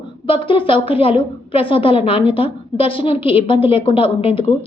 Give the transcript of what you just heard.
భక్తుల సౌకర్యాలు, ప్రసాదాల నాణ్యత, దర్శనానికి ఇబ్బంది లేకుండా ఉండేందుకు.